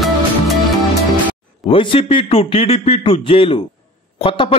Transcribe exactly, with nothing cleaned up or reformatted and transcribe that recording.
Y C P to T D P to jail. Kothapalli.